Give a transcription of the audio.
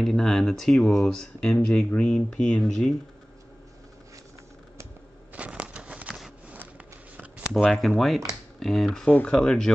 99, the T-Wolves, MJ Green, PMG. Black and white, and full color Joe.